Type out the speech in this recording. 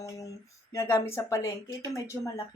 Yung ginagamit sa palengke. Ito medyo malaki.